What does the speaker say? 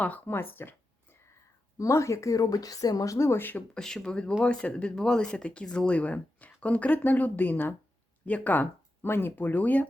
Маг, мастер. Маг, який робить все можливе, щоб відбувалися такі зливи. Конкретна людина, яка маніпулює.